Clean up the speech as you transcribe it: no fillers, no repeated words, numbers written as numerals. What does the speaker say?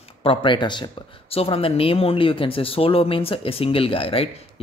Proprietorship. So from the name only you can say solo means a single guy, right?